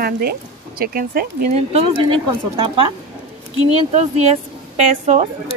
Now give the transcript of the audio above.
Grande, chéquense, todos vienen con su tapa, 510 pesos.